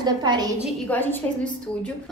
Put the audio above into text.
Da parede, igual a gente fez no estúdio.